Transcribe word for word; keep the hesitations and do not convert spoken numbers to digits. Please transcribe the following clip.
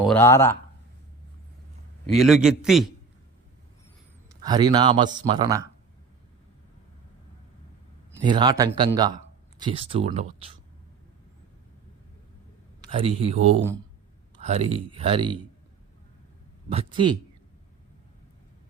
నోరారా వెలుగెత్తి హరినామస్మరణ నిరాటంకంగా చేస్తూ ఉండవచ్చు. హరి ఓం, హరి హరి. భక్తి.